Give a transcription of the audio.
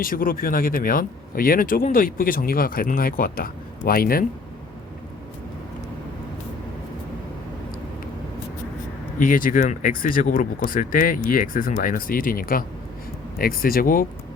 식으로 표현하게 되면 얘는 조금 더 이쁘게 정리가 가능할 것 같다. Y는 이게 지금 x제곱으로 묶었을 때 2의 x승 마이너스 1이니까 x제곱.